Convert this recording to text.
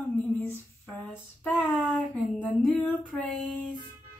Mimi's first bath in the new place.